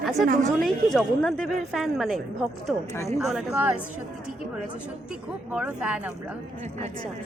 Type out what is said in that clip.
আচ্ছা, দুজনেই কি জগন্নাথ দেবের ফ্যান, মানে ভক্ত? ফ্যান বলাটা সত্যি ঠিকই বলেছো, সত্যি খুব বড় ফ্যান আমরা। আচ্ছা।